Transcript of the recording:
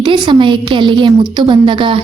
ಇದೇ ಸಮಯಕ್ಕೆ ಅಲ್ಲಿಗೆ ಮುತ್ತು ಬಂದಾಗ.